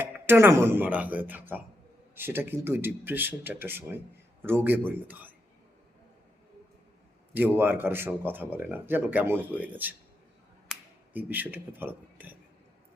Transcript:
একটানা মন মারা হয়ে থাকা, সেটা কিন্তু ওই ডিপ্রেশনটা একটা সময় রোগে পরিণত হয়, যে ও আর কারোর সঙ্গে কথা বলে না, যেন কেমন হয়ে গেছে। এই বিষয়টাকে ফলো করতে হবে।